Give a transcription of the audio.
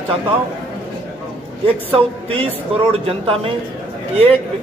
चाहता हूँ 130 करोड़ जनता में एक।